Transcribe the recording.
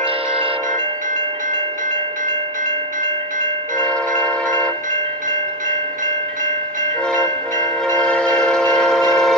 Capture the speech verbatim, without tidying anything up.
(no speech)